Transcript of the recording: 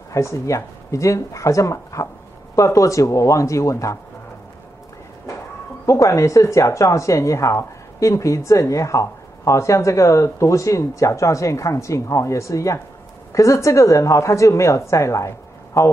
还是一样，已经好像好不知道多久，我忘记问他。不管你是甲状腺也好，硬皮症也好，好像这个毒性甲状腺亢进哈也是一样。可是这个人哈，他就没有再来。好。